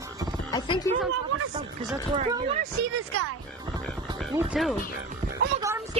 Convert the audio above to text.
I think he's on top of stump, because that's where I hear I want to see this guy. Me too. Oh my god, I'm scared.